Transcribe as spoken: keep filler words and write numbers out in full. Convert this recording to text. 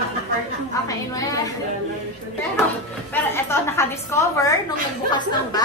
Okay, well, pero, pero eto, naka-discover nung nagbukas ng bag.